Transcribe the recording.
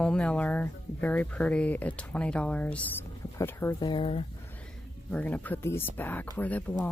Miller, very pretty at $20. I put her there. We're gonna put these back where they belong.